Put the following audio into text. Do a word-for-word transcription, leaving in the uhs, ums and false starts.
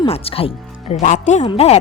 মাছ খাই। রাতে আমরা।